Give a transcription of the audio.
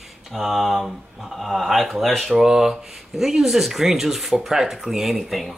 high cholesterol. You can use this green juice for practically anything.